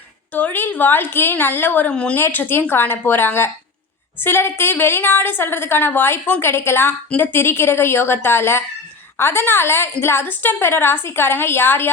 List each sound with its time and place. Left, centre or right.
0.3 s a woman's voice: left
1.9 s speech: centre
2.1 s a woman's voice: left